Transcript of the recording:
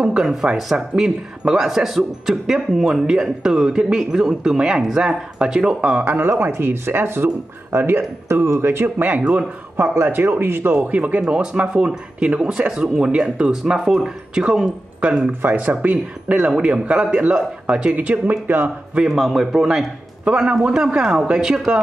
Không cần phải sạc pin mà các bạn sẽ sử dụng trực tiếp nguồn điện từ thiết bị, ví dụ từ máy ảnh ra. Ở chế độ analog này thì sẽ sử dụng điện từ cái chiếc máy ảnh luôn, hoặc là chế độ digital khi mà kết nối smartphone thì nó cũng sẽ sử dụng nguồn điện từ smartphone chứ không cần phải sạc pin. Đây là một điểm khá là tiện lợi ở trên cái chiếc mic VM10 Pro này. Và bạn nào muốn tham khảo cái chiếc